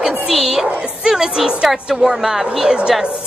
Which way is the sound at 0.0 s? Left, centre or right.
Centre.